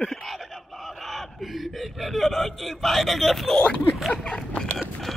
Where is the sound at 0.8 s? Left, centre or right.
Centre.